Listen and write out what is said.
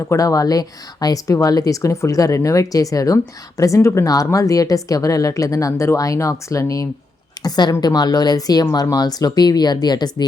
కూడా వాళ్ళే, ఆ ఎస్పీ వాళ్ళే తీసుకుని ఫుల్గా రెనోవేట్ చేశారు. ప్రజెంట్ ఇప్పుడు నార్మల్ థియేటర్స్కి ఎవరు వెళ్ళట్లేదని అందరూ ఐనాక్స్లని, ఎస్ఆర్ఎంటీ మాల్లో లేదా సిఎంఆర్ మాల్స్లో, పీవీఆర్ థియేటర్స్.